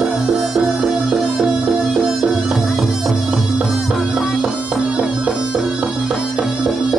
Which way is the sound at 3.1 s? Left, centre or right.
Right.